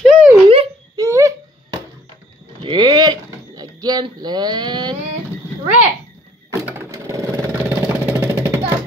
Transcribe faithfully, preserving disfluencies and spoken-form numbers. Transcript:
Ready? Again, let rip.